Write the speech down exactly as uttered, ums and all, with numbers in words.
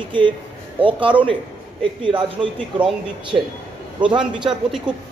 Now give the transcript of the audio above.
কে অকারণে একটি রাজনৈতিক রং দিচ্ছেন। প্রধান বিচারপতি খুব।